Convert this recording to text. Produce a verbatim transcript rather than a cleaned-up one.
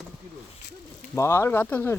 말 같은 소리.